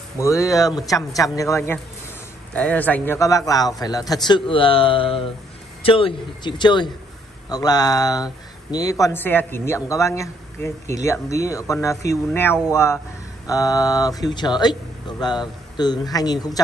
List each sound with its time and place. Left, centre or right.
0.2 s a man's voice: centre